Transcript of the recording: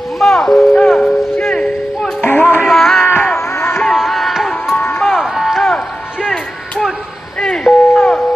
Ma, 1, 2, 1, 1, 2, 1.